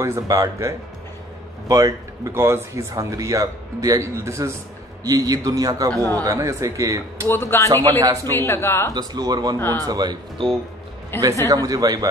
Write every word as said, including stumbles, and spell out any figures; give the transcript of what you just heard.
He's a bad guy, but because he's hungry या this is ये ये दुनिया का वो होता है ना, जैसे कि वो तो गाने के lyrics में ही लगा। The slower one won't survive, तो वैसे का मुझे वाइब।